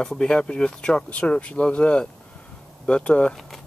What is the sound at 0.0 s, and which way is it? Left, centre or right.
Speech, centre.